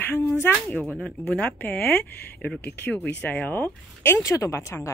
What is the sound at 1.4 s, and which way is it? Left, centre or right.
Speech, left.